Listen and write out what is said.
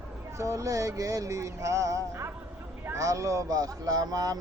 চলে গেলি হায়, ভালোবাসলাম আমি।